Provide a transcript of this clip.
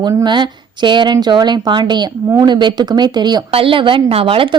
உண்மை சேரன், சோழன், பாண்டியன் 3 பேத்துக்குமே தெரியும். பல்லவன் நான் வளர்த்த